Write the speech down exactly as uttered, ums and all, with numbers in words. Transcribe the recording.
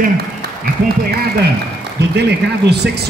Acompanhada do delegado seccional.